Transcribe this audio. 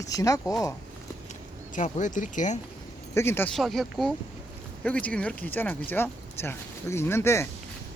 지나고, 자, 보여드릴게. 여긴 다 수확했고, 여기 지금 이렇게 있잖아, 그죠? 자, 여기 있는데.